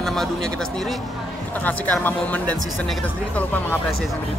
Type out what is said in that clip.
Sama dunia kita sendiri, kita kasih karma momen dan seasonnya kita sendiri, kita lupa mengapresiasi yang lebih.